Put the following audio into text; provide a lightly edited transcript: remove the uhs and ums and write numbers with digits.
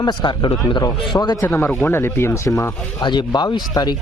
નમસ્કાર ખેડૂત મિત્રો, સ્વાગત છે તમારું ગોંડલ એપીએમસીમાં. આજે 22 તારીખ.